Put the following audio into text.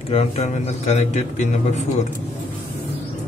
Ground terminal connected pin number 4.